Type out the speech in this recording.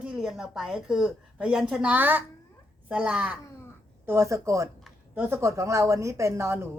ที่เรียนเราไปก็คือ พยัญชนะ สระ ตัวสะกด ตัวสะกดของเราวันนี้เป็นนอหนู